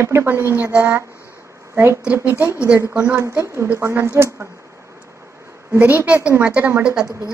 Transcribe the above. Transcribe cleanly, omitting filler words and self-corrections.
எப்படி பண்ணுவீங்க அதை? ரைட் திருப்பிட்டு இதை இப்படி கொண்டு வந்துட்டு இப்படி கொண்டு வந்துட்டு இப்படி பண்ணணும். இந்த ரீப்ளேசிங் மெத்தடை மட்டும் கற்றுக்கிட்டீங்கன்னா.